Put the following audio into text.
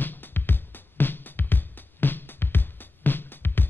(no speech)